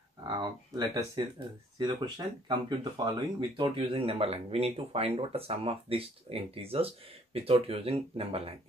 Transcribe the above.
Let us see the question. Compute the following without using number line. We need to find out the sum of these integers without using number line.